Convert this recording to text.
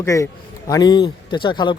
आहे आणि त्याच्या खालो.